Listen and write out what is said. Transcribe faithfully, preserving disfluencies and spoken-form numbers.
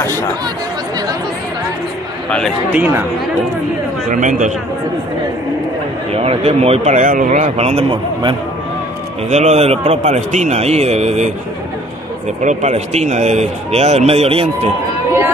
Gaza, Palestina. Oh, tremendo eso. Y ahora qué, me voy para allá al otro lado, ¿para dónde me voy? Bueno, es de lo de lo pro Palestina, ahí, de, de, de pro Palestina, de, de, de allá del Medio Oriente.